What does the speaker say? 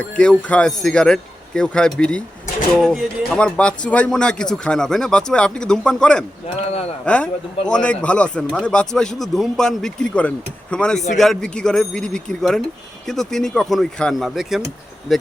কেউ খায় সিগারেট, কেউ খায় বিড়ি। তো আমার বাচ্চু ভাই মনে হয় কিছু খায় না, তাই না? বাচ্চু ভাই, আপনি কি ধূমপান করেন? হ্যাঁ, অনেক ভালো আছেন। মানে বাচ্চু ভাই শুধু ধূমপান বিক্রি করেন, মানে সিগারেট বিক্রি করে, বিড়ি বিক্রি করেন, কিন্তু তিনি কখনোই খান না। দেখেন।